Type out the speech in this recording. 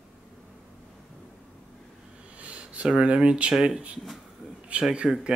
Sorry, let me check again.